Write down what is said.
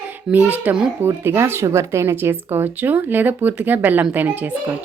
మీ ఇష్టము, పూర్తిగా షుగర్తో అయినా చేసుకోవచ్చు, లేదా పూర్తిగా బెల్లంతో అయినా చేసుకోవచ్చు.